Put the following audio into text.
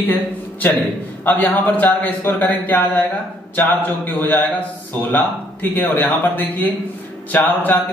ठीक है। चलिए अब यहाँ पर 4 का स्क्वायर करेंगे क्या आ जाएगा, 4 चौके हो जाएगा 16, ठीक है। और यहाँ पर देखिए 4 और 4 के